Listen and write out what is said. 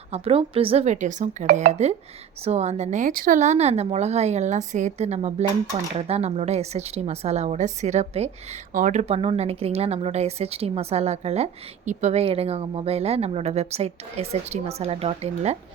அப்புறம் ப்ரிசர்வேட்டிவ்ஸும் கிடையாது. ஸோ அந்த நேச்சுரலான அந்த மிளகாய்கள்லாம் சேர்த்து நம்ம பிளெண்ட் பண்ணுறது தான் நம்மளோட எஸ்ஹெச்டி மசாலாவோட சிறப்பே. ஆர்டர் பண்ணணுன்னு நினைக்கிறீங்களா நம்மளோட எஸ்ஹெச்டி மசாலாக்களை? இப்போவே எடுங்க உங்கள் மொபைலை, நம்மளோட வெப்சைட் shdmasala.inல.